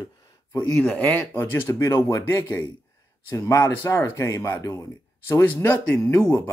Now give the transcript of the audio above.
For either at or just a bit over a decade since Miley Cyrus came out doing it. So it's nothing new about.